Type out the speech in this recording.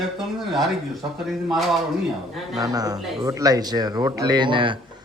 એક તો નથી હારી ગયો, સકરીથી મારો વારો નહીં આવે. ના ના, રોટલાય છે, રોટલી ને.